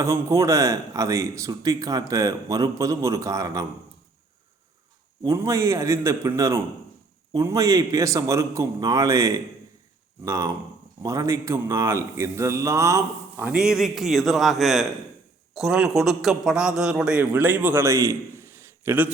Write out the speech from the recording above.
கூட அதை சுட்டிக்காட்ட மறுப்பதும் ஒரு காரணம். உண்மையை அறிந்த பின்னரும் உண்மையை பேச மறுக்கும் நாளே நாம் மரணிக்கும் நாள் என்றெல்லாம் அநீதிக்கு எதிராக குரல் கொடுக்கப்படாததனுடைய விளைவுகளை எடுத்து.